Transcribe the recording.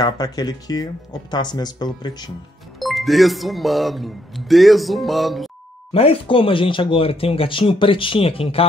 Para aquele que optasse mesmo pelo pretinho. Desumano, desumano. Mas como a gente agora tem um gatinho pretinho aqui em casa,